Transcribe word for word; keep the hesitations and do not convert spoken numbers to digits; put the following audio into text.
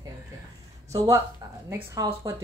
Okay, okay. So what uh, next house? What do